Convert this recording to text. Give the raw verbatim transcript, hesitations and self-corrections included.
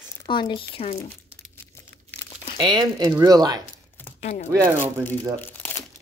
On this channel. And in real life. And we haven't opened these up.